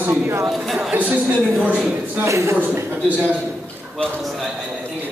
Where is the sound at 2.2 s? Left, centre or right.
Right.